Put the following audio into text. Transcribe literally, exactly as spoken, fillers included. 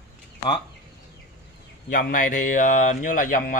Đó. Dòng này thì uh, như là dòng.